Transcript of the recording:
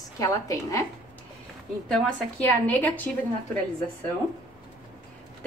Que ela tem, né? Então, essa aqui é a negativa de naturalização.